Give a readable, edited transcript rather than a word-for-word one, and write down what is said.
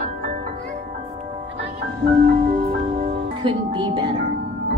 Couldn't be better.